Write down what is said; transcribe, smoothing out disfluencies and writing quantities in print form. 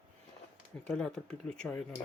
Вентилятор підключаю до.